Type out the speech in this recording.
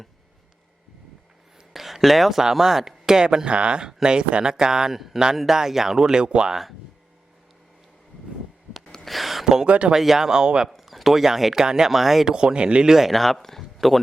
แล้วสามารถแก้ปัญหาในสถานการณ์นั้นได้อย่างรวดเร็วกว่า ผมก็จะพยายามเอาแบบตัวอย่างเหตุการณ์เนี้ยมาให้ทุกคนเห็นเรื่อยๆนะครับ ทุกคน